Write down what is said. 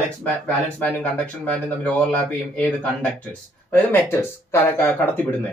വാലൻസ് ബാൻഡും conduction ബാൻഡും തമ്മിൽ overlap ചെയ്യും. ഏത് കണ്ടക്ടേഴ്സ്, അതായത് മെറ്റൽസ് കടത്തിവിടുന്നത്.